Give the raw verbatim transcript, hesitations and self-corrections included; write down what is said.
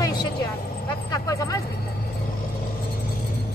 Encher de água. Vai ficar a coisa mais linda.